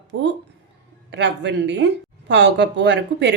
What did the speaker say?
రవ్వండి, పావు కప్పు వరకు పెరుగు.